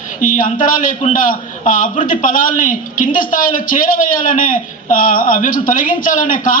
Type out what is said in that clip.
ఈ అంతరాలు లేకుండా ఆ అభివృద్ధి ఫలాల్ని కింది స్థాయిలో చేరవేయాలనే, ఆ వివక్షను తొలగించాలనే.